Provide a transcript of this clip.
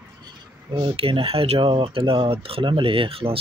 كاينه حاجة واقيلا الدخلة مليح خلاص.